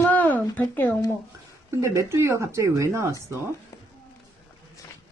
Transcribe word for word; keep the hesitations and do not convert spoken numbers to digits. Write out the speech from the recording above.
백 개 넘어. 근데 메뚜기가 갑자기 왜 나왔어?